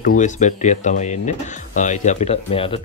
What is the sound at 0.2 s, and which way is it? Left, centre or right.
Speech, left.